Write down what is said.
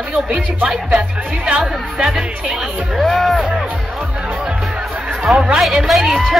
Annual Beach Bike Fest for 2017. All right, and ladies, turn.